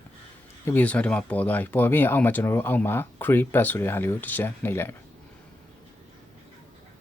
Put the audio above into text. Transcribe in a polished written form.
နှိပ်ပြီးဆိုတော့ဒီမှာပေါ်သွားပြီ။ပေါ်ပြီးရင်အောက်မှာကျွန်တော်တို့အောက်မှာ create path ဆိုတဲ့ဟာလေးကိုတစ်ချက်နှိပ်လိုက်မယ်။